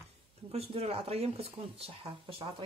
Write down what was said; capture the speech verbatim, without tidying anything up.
كنبغيوش نديرو العطريه ملي كتكون تشحر باش العطريه.